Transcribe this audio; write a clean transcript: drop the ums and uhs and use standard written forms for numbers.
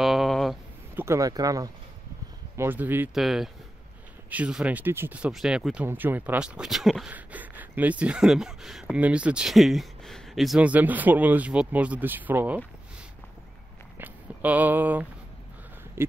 Тук на екрана може да видите шизофренистичните съобщения, които Момчил ми праща, които наистина не мисля, че извънземна форма на живот може да дешифрова. И